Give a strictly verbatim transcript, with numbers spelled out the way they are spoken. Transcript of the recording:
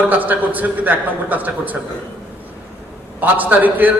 কাজটা করছেন, কিন্তু এক নম্বর কাজটা করছেন না। পাঁচ তারিখের।